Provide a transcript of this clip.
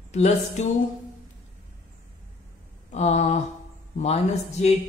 Plus 2 minus j.